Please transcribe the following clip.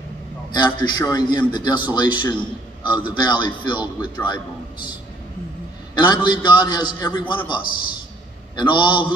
After showing him the desolation of the valley filled with dry bones. And I believe God has every one of us and all who